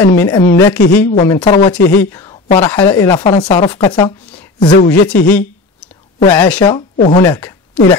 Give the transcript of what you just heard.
من أملاكه ومن ثروته، ورحل إلى فرنسا رفقة زوجته وعاش هناك إلى.